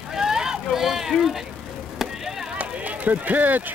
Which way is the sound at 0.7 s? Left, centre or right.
Centre.